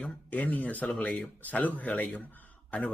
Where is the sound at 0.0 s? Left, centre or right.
Left.